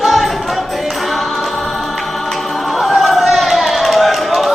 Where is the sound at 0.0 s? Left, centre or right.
Centre.